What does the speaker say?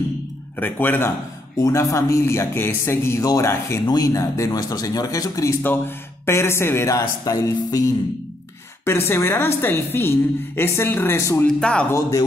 Recuerda, una familia que es seguidora genuina de nuestro Señor Jesucristo persevera hasta el fin. Perseverar hasta el fin es el resultado de